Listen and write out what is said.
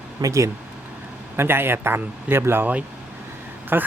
ไม่กิน น้ำยาแอร์ตันเรียบร้อย ก็